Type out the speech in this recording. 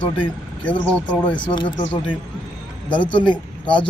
తోటి కేంద్ర ప్రభుత్వం కూడా ఎస్సీ వర్గ పేరుతోటి దళితుల్ని రాజ్య.